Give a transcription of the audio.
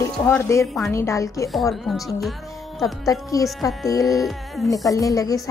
और देर पानी डाल के और भूनेंगे तब तक कि इसका तेल निकलने लगे।